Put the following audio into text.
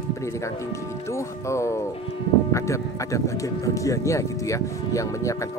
Pendidikan tinggi itu ada bagian-bagiannya gitu ya, yang menyiapkan.